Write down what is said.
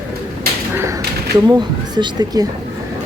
Тому все ж таки.